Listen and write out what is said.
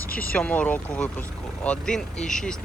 2007 року випуску, 1,6.